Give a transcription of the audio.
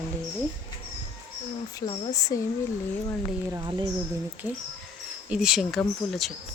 ఇది ఫ్లవర్స్ ఏమీ లేవండి, రాలేదు దీనికి. ఇది శంఖం పూల చెట్టు.